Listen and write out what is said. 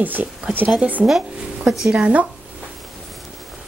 こちらですね。こちらの。